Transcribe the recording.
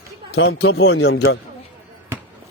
Tam top oynayalım gel.